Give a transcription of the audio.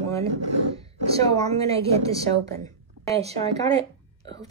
One. So I'm gonna get this open. Okay, so I got it.